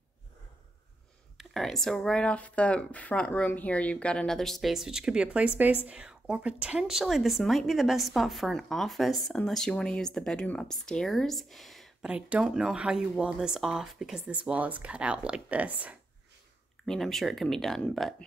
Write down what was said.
All right, so right off the front room here, you've got another space, which could be a play space, or potentially this might be the best spot for an office, unless you want to use the bedroom upstairs. But I don't know how you wall this off because this wall is cut out like this. I mean, I'm sure it can be done, but.